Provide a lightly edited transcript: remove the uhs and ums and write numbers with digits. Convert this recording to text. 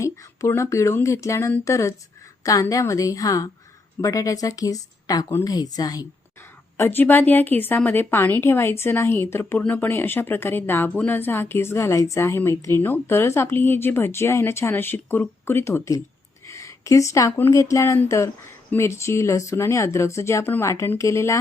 पूर्ण पिळून घेतल्यानंतरच कांद्यामध्ये हा बटाट्याचा खीस टाकून घ्यायचा आहे. अजिबात या खिसामध्ये पाणी ठेवायचं नाही, तर पूर्णपणे अशा प्रकारे दाबूनच हा खीस घालायचा आहे मैत्रिणींनो, तरच आपली ही जी भजी आहे ना छान अशी कुरकुरीत होतील. खीस टाकून घेतल्यानंतर मिरची, लसूण आणि अद्रकचं जे आपण वाटण केलेलं.